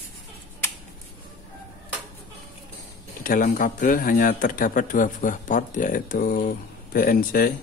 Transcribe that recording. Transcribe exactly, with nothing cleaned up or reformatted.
Di dalam kabel hanya terdapat dua buah port, yaitu B N C.